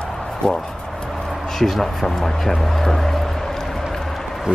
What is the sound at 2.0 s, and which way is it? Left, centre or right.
Vehicle, centre.